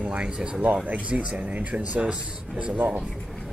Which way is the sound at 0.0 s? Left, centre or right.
Right.